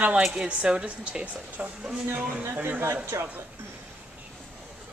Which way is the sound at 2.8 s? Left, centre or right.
Right.